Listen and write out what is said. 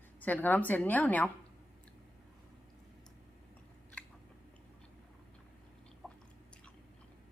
เส้นขนมเส้นเหนียวเหนียว